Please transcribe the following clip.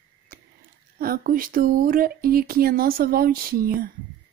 A costura e aqui a nossa voltinha.